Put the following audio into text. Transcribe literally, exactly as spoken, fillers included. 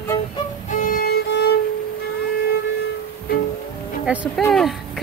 É super